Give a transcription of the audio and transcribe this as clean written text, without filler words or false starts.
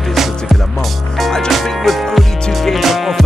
This particular month. I just think with only 2 games on offer,